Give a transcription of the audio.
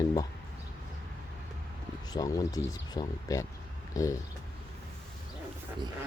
นบ่ 12 วันที่ 12 8 เออ นี่